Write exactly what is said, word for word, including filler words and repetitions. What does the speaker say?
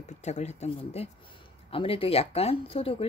부탁을 했던 건데 아무래도 약간 소독을.